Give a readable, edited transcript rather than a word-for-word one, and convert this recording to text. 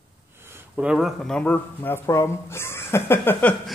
Whatever, a number, math problem.